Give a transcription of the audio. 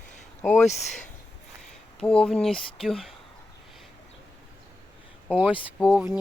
Ось повністю. Ось повністю.